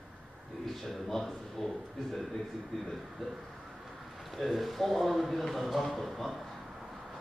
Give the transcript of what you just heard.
İlçede maalesef o bizlerin eksikliği belki de. O alanı biraz daha rahat bırakmak.